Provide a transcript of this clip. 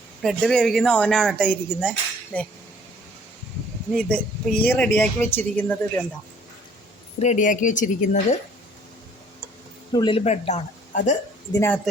Bread വേവിക്കുന്ന ഓവനാണ് കേട്ടോ ഇരിക്കുന്നത്. ദേ ഇനി ഇത് ഇപ്പോൾ ഈ റെഡിയാക്കി വെച്ചിരിക്കുന്നത് ഇതുണ്ടോ, റെഡിയാക്കി വെച്ചിരിക്കുന്നത് ഉള്ളിൽ ബ്രെഡാണ്. അത് ഇതിനകത്ത്.